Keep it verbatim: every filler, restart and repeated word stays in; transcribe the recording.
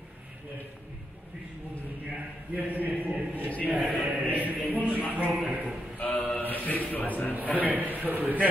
Yes, yes, yes, yes, yeah, yeah, yeah. Once it's broken. Uh, Okay.